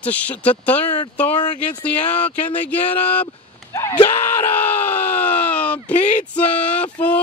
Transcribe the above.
To third. Thor gets the out. Can they get him? Got him! Pizza for.